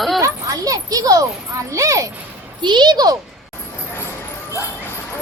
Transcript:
আনলে কি গো, আনলে কি গো?